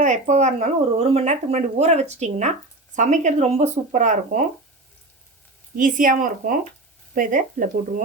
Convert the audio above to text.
எப்போவா இருந்தாலும் ஒரு மணி நேரத்துக்கு முன்னாடி ஊற வச்சிட்டிங்கன்னா சமைக்கிறது ரொம்ப சூப்பராக இருக்கும், ஈஸியாகவும் இருக்கும். இப்போ இதை இதில் போட்டுருவோம்.